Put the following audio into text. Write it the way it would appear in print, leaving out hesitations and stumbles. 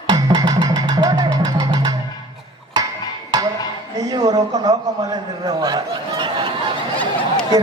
நீயும் ஒரு பக்கம் நோக்கமாக தான் இருந்துருற போல.